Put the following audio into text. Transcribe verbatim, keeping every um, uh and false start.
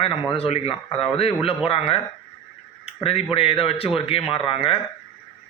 நம்ம வந்து சொல்லிக்கலாம். அதாவது உள்ளே போகிறாங்க, பிரதீப்புடைய இதை வச்சு ஒரு கேம் ஆடுறாங்க.